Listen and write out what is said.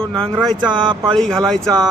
नांगरायचा, पाळी घालायचा.